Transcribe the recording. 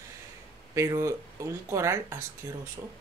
Pero un coral asqueroso.